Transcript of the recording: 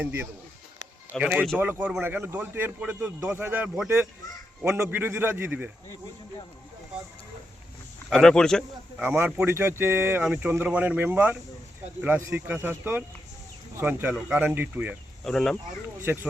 দিয়ে দেবো। কেন এই দল করবো না কেন? দল তো এরপরে তো 10,000 ভোটে অন্য বিরোধীরা জিতবে। আপনার পরিচয়? আমার পরিচয় হচ্ছে আমি চন্দ্রবানের মেম্বার প্লাস শিক্ষা স্বাস্থ্যর সঞ্চালক R&D 2 এর। আপনার নাম? শেখ।